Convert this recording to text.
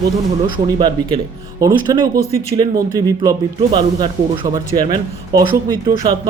উদ্বোধন হলো শনিবার বিকেলে। অনুষ্ঠানে উপস্থিত ছিলেন মন্ত্রী বিপ্লব মিত্র, বালুরঘাট পৌরসভার চেয়ারম্যান অশোক মিত্র, 7